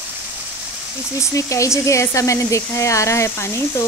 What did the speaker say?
बीच बीच में कई जगह ऐसा मैंने देखा है आ रहा है पानी, तो।